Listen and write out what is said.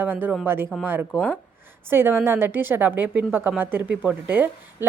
வந்து ரொம்ப அதிகமாக இருக்கும். ஸோ இதை வந்து அந்த டிஷர்ட் அப்படியே பின்பக்கமாக திருப்பி போட்டுட்டு.